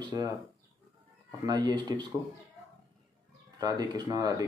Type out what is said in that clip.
है, आप अपनाइए इस टिप्स को। राधे कृष्णा, राधे।